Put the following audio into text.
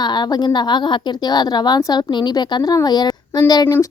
ಅವಾಗಿಂದ ಅವಾಗ ಹಾಕಿರ್ತೀವಿ. ಅದು ರವೆ ಒಂದು ಸ್ವಲ್ಪ ನೆನಿಬೇಕಂದ್ರೆ ನಾವು 1-2 ನಿಮಿಷ.